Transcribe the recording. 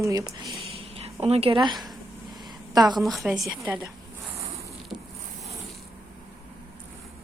Ona görə dağınıq vəziyyətdədir.